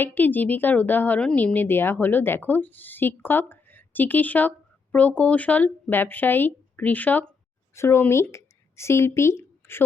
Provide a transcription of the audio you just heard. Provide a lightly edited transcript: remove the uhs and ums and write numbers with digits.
একটি জীবিকার উদাহরণ নিম্নে দেয়া হলো, দেখো: শিক্ষক, চিকিৎসক, প্রকৌশল, ব্যবসায়ী, কৃষক, শ্রমিক, শিল্পী।